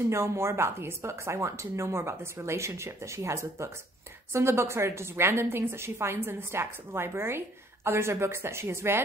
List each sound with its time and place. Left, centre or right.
0.1 s a woman's voice: right